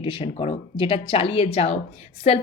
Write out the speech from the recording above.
করো, যেটা চালিয়ে যাও, সেলফ।